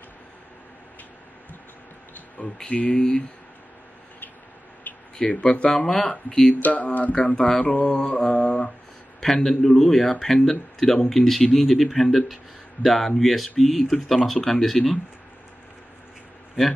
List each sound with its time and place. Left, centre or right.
2.4 s mantra: left
4.9 s a sound: left
5.2 s mantra: left
6.2 s speech: centre
6.5 s mantra: left
9.2 s speech: centre